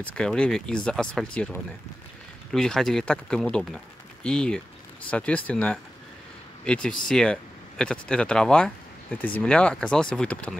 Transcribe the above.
Советское время и заасфальтированы. Люди ходили так, как им удобно. И, соответственно, эта трава, эта земля оказалась вытоптанной.